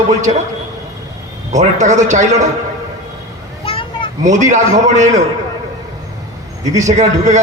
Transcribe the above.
বলছে না, ঘরের টাকা তো চাইলো না। মোদি রাজভবনে এলো, দিদি সেখানে ঢুকে গেল।